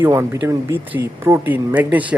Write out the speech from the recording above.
B1, vitamin B3, protein, magnesium.